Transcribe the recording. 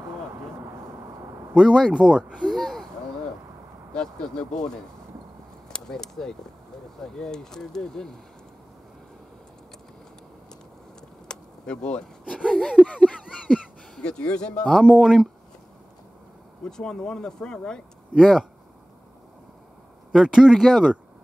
What are you waiting for? I don't know. That's because no bullet in it. I made it safe. Made it safe. Yeah, you sure did, didn't you? No bullet. You got your ears in, Bob? I'm on him. Which one? The one in the front, right? Yeah. They're two together.